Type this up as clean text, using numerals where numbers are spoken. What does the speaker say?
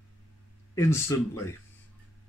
Instantly.